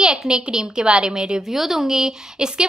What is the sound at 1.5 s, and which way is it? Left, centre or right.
A woman's voice, centre.